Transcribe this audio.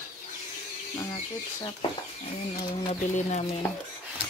Mga ketchup. Ayun, yung nabili namin.